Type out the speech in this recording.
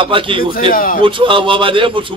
Parking muthu wa vha muthu.